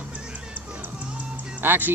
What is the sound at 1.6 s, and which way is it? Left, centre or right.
Speech, right.